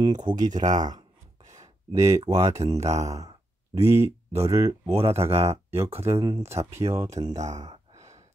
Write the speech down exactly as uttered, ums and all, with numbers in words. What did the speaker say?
고기들아 내 와 든다. 뉘 너를 몰아다가 여커든 잡히어 든다.